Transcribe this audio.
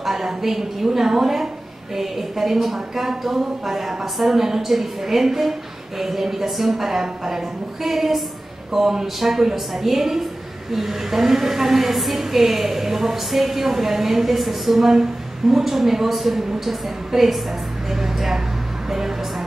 A las 21 horas estaremos acá todos para pasar una noche diferente. Es la invitación para las mujeres con Jaco y los Salieris. Y también déjame decir que en los obsequios realmente se suman muchos negocios y muchas empresas de nuestro San